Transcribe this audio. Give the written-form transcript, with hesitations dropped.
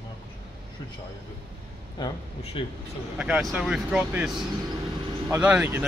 Should show you, but you know, we'll see. Okay, so we've got this. I don't think you